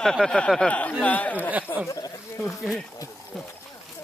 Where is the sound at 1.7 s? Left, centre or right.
Left.